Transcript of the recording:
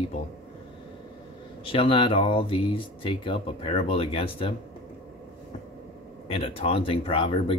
People. Shall not all these take up a parable against them, and a taunting proverb